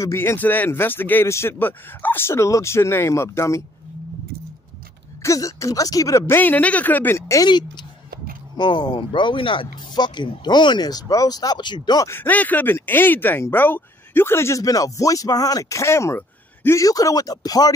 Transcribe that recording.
Be into that investigative shit, but I should have looked your name up, dummy. Cause let's keep it a bean. The nigga could have been any. Come on, bro. We not fucking doing this, bro. Stop what you doing. The nigga could have been anything, bro. You could have just been a voice behind a camera. You could have went to party.